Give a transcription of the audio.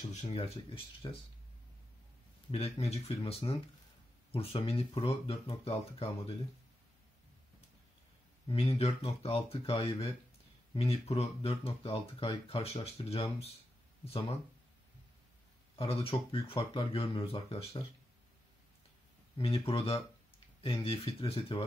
Açılışını gerçekleştireceğiz. Blackmagic firmasının Ursa Mini Pro 4.6K modeli. Mini 4.6K'yı ve Mini Pro 4.6K'yı karşılaştıracağımız zaman arada çok büyük farklar görmüyoruz arkadaşlar. Mini Pro'da ND filtre seti var.